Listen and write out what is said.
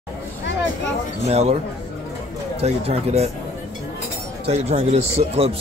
Meller. Take a drink of that. Take a drink of this Club.